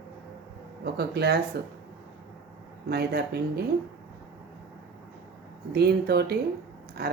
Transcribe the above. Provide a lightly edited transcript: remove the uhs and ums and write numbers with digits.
ఒక గ్లాసు మైదా పిండి, దీంతో అర.